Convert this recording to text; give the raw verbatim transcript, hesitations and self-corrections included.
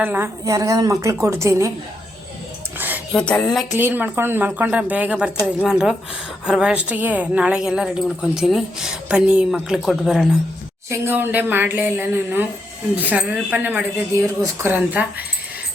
ಅಲ್ಲ, ಯಾರಿಗಾದ್ರೂ ಮಕ್ಳಿಗೆ ಕೊಡ್ತೀನಿ. ಇವತ್ತೆಲ್ಲ ಕ್ಲೀನ್ ಮಾಡ್ಕೊಂಡು ಮಲ್ಕೊಂಡ್ರೆ ಬೇಗ ಬರ್ತಾರೆ ಯಜಮಾನ್ರು. ಅವ್ರ ಬರೋಷ್ಟಿಗೆ ನಾಳೆಗೆಲ್ಲ ರೆಡಿ ಮಾಡ್ಕೊತೀನಿ. ಬನ್ನಿ, ಮಕ್ಳಿಗೆ ಕೊಟ್ಟು ಬರೋಣ. ಶೇಂಗಾ ಉಂಡೆ ಮಾಡಲೇ ಇಲ್ಲ ನಾನು, ಸ್ವಲ್ಪನೇ ಮಾಡಿದ್ದೆ ದೇವ್ರಿಗೋಸ್ಕರ ಅಂತ.